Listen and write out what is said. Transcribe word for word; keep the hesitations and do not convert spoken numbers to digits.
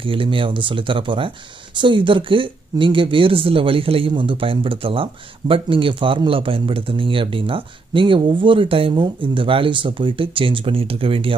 எளிமையாக வந்து சொல்லித்தர போகிறேன். ஸோ இதற்கு நீங்கள் வேறு சில வழிகளையும் வந்து பயன்படுத்தலாம். பட் நீங்கள் ஃபார்முலா பயன்படுத்துனீங்க அப்படின்னா நீங்கள் ஒவ்வொரு டைமும் இந்த வேல்யூஸை போயிட்டு சேஞ்ச் பண்ணிகிட்டு இருக்க வேண்டிய